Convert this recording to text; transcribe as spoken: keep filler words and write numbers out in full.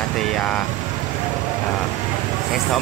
Thì à, à, sáng sớm.